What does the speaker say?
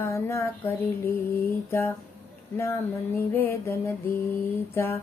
કરી લીધા, નામ નિવેદન દીધા.